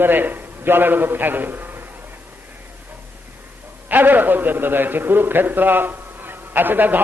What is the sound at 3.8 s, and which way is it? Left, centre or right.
A man's voice, right.